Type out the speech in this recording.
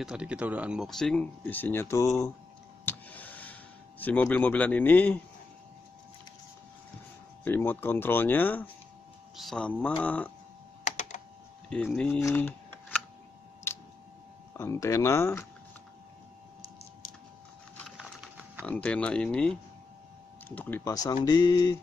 Tadi kita udah unboxing, isinya tuh si mobil-mobilan ini, remote controlnya, sama ini antena. Antena ini untuk dipasang di